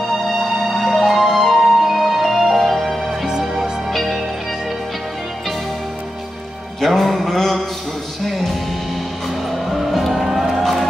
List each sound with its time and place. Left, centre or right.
0.7 s music: centre
3.3 s music: centre
3.9 s music: centre
6.8 s music: centre
9.5 s music: centre